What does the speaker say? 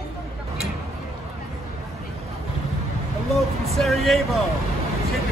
Hello from Sarajevo.